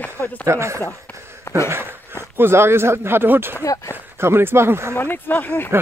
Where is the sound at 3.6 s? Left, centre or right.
Left.